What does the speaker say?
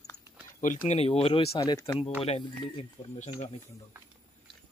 ഓൽക്കിങ്ങനെ ഓരോ സ്ഥലം എത്തുമ്പോൾ പോലെ അതിൽ ഇൻഫർമേഷൻ കാണിക്കുന്നുണ്ടാവും.